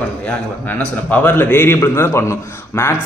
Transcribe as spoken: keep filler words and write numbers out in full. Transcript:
இல்லையா? இங்கே பாருங்க, நான் என்ன சொன்னேன்? பவரில் வேரியபிள் தான் பண்ணணும். மேக்ஸ்.